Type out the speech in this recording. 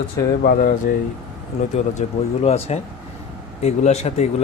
হচ্ছে বাজারে যে নৈতিকতার যে বইগুলো আছে এগুলোর সাথে এগুলো।